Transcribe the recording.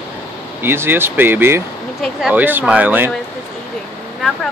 Easiest baby. He takes Always smiling. With his eating. Not